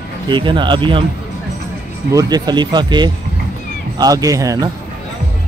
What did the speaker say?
ठीक है ना। अभी हम बुर्ज खलीफा के आगे हैं ना।